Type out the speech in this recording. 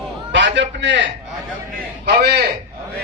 ભાજપને હવે.